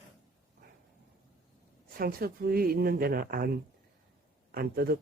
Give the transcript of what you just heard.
상처 부위 있는 데는 안 뜯었고.